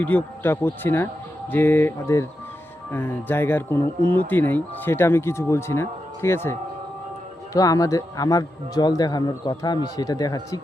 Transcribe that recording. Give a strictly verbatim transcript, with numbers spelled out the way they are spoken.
ভিডিওটা করছি না যে আমাদের জায়গার কোনো উন্নতি নেই, সেটা আমি কিছু বলছি না, ঠিক আছে। তো আমাদের আমার জল দেখানোর কথা আমি সেটা দেখাচ্ছি।